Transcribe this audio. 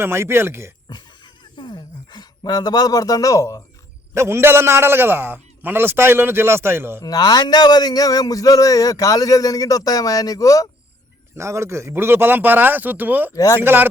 మేము ఐపీఎల్కి. మరి అంత బాధపడుతుండవు? అంటే ఉండేదన్నా ఆడాలి కదా మండల స్థాయిలోను జిల్లా స్థాయిలో. నాన్నే కదా, ఇంకేం ముసలోళ్ళు కాళ్ళు చేతులు ఎనికింటి వస్తాయమ్మా నీకు? నా కొడుకు ఇప్పుడు కూడా పదం పారా చూస్తువు సింగల్.